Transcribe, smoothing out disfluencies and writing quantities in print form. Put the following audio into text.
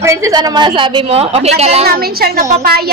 Princess, ano masasabi mo? Okay ka lang? Tagal namin siyang napapaya.